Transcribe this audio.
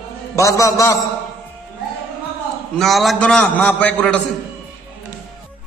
বাস বাস বাস, না লাগতো না, মা একুরেট আছে।